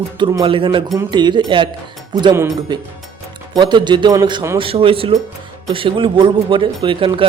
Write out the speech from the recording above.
উত্তর মালিকানা ঘুমটির এক পূজা মণ্ডপে। পথে যেতে অনেক সমস্যা হয়েছিল, তো সেগুলি বলবো পরে। তো এখানকার।